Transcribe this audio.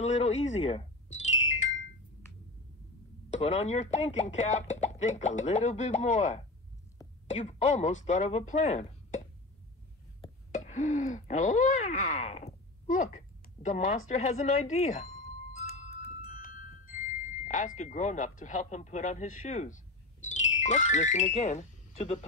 A little easier. Put on your thinking cap. Think a little bit more. You've almost thought of a plan. Look, the monster has an idea. Ask a grown-up to help him put on his shoes. Let's listen again to the